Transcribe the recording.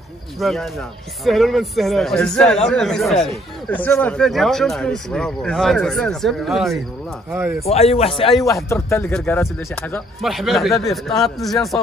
مزيانه. يستاهلوا ولا ما نستاهلوش؟ الزرافه ديال Champions League. هاي. واي واحد ضرب حتى الكركرات ولا شي حاجة. مرحبا. مرحبا به في طنجة.